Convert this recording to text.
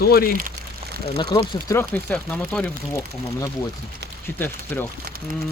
Моторі, на коробці в трьох місцях, на моторі в двох, по-моєму, на боці. Чи теж в трьох.